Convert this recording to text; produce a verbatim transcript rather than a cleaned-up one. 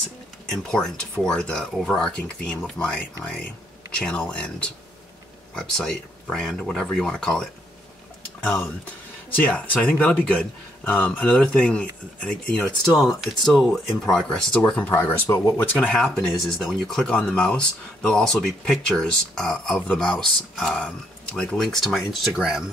Important for the overarching theme of my, my channel and website, brand, whatever you want to call it. Um, so yeah, so I think that'll be good. Um, another thing, you know, it's still, it's still in progress. It's a work in progress. But what, what's gonna happen is, is that when you click on the mouse, there'll also be pictures, uh, of the mouse, um, like links to my Instagram.